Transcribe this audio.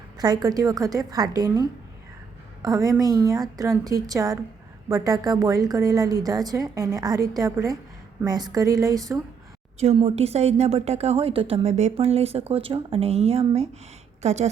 Fry કરતી વખતે ફાટે નહીં. હવે મેં અહીંયા 3થી 4 બટાકા બોઇલ કરેલા લીધા છે, એને આ રીતે આપણે મેશ કરી લઈશું. જો મોટી સાઈઝના બટાકા હોય તો તમે બે પણ લઈ શકો છો. અને અહીંયા મેં કાચા